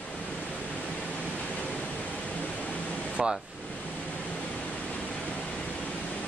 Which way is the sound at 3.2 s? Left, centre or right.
Centre.